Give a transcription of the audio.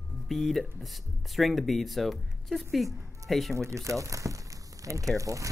String the bead, so just be patient with yourself and careful.